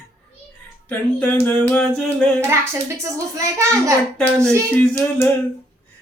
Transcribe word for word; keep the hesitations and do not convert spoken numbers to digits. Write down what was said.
टनटन वाजलं. राक्षस बिक्षस घुसलाय का अंगात? मटण शिजलं.